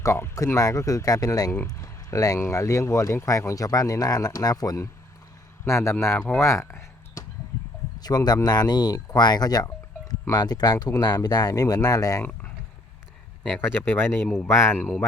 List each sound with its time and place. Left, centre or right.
0.0 s speech: left
5.6 s speech: left
6.1 s speech: centre
6.4 s a sound: left
7.9 s speech: left
12.2 s a sound: left
13.6 s speech: left